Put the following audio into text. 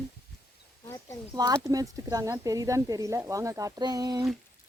வாத்து மேய்ச்சிட்டு இருக்கிறாங்க. தெரியுதான்னு தெரியல, வாங்க காட்டுறேன்.